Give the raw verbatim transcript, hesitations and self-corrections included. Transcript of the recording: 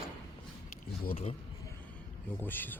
이거를 요거 씻어.